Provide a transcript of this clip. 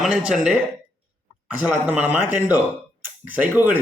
గమనించండి, అసలు అతను మన మాట ఏంటో సైకోగడి.